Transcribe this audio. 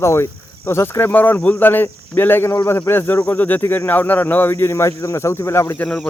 હોય તો સબસ્ક્રાઈબ મારવાનું ભૂલતા નહીં. Bell icon all પાસે પ્રેસ જરૂર કરજો, જેથી કરીને આવનારા નવા વિડીયોની માહિતી તમને સૌથી પહેલાં આપણી ચેનલ પર.